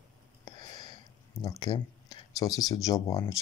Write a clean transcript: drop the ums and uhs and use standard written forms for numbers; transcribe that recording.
Okay, so this is job 1, which